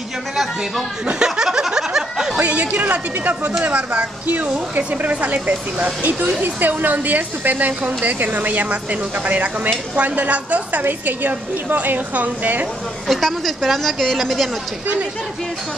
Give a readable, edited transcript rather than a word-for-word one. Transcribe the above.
Y yo me las bebo. Oye, yo quiero la típica foto de barbecue, que siempre me sale pésima. Y tú hiciste una un día estupenda en Hongdae, que no me llamaste nunca para ir a comer, cuando las dos sabéis que yo vivo en Hongdae. Estamos esperando a que dé la medianoche. ¿A qué te refieres con